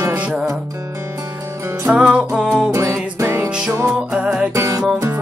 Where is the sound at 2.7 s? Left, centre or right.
Right.